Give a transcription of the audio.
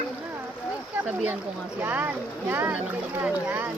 Sabihan ko nga sila. Yan, yan, Dito na lang ganyan, yan.